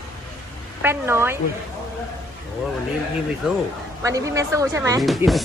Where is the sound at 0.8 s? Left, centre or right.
Centre.